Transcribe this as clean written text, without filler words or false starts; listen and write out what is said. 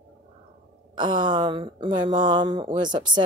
My mom was upset.